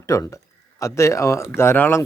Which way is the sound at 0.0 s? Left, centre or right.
Left.